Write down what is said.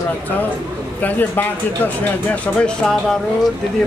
छ। त्यहाँदेखि बाँकी त सबै साहबहरू दिदी।